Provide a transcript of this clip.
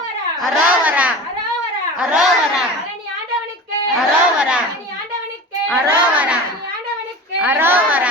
அரோவரா. அரோவரா. அரோவரா. பழனி ஆண்டவனுக்கு. அரோவரா. பழனி ஆண்டவனுக்கு. அரோவரா. பழனி ஆண்டவனுக்கு. அரோவரா.